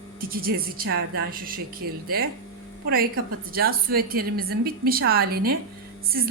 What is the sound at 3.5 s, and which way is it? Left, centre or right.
A woman's voice, right.